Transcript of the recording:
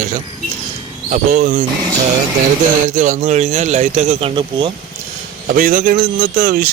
ശേഷം. അപ്പോൾ നേരത്തെ നേരത്തെ വന്നു കഴിഞ്ഞാൽ ലൈറ്റൊക്കെ കണ്ടു പോവാം. അപ്പോൾ ഇതൊക്കെയാണ് ഇന്നത്തെ.